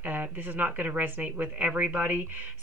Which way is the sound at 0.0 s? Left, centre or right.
Right.